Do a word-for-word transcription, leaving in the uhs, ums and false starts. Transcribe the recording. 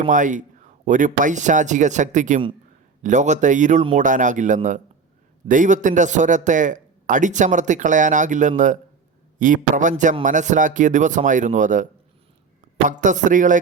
മായി ഒരു പൈശാചിക ശക്തിക്കും ലോകത്തെ ഇരുൾ മൂടാനാകില്ലെന്ന്, ദൈവത്തിന്റെ സ്വരത്തെ അടിച്ചമർത്തിക്കളയാനാകില്ലെന്ന് ഈ പ്രപഞ്ചം മനസ്സിലാക്കിയ ദിവസമായിരുന്നു അത്. ഭക്തസ്ത്രീകളെ.